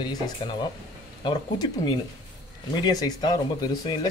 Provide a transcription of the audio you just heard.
பெரிய சைஸ் கனவா. அப்புறம் குதிப்பு மீன், மீடியம் சைஸ் தான், ரொம்ப பெருசும் இல்லை.